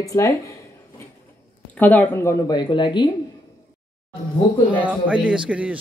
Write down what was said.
लाई खदा अर्पण गर्नुभएको लागि। अहिले यसरी।